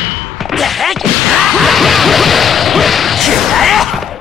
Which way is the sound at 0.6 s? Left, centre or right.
Left.